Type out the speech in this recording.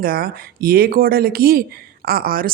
ఏ గోడలకి ఆ 6.